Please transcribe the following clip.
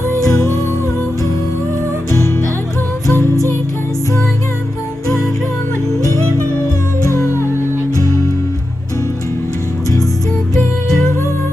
แต่ความฝันที่เคยสวยงามความรักเราวันนี้มันเลือนลาง Just to be you.